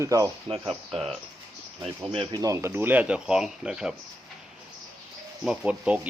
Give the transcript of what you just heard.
คือเก่านะครับก็ ให้พ่อแม่พี่น้องก็ดูแลเจ้าของนะครับ มาฝนตก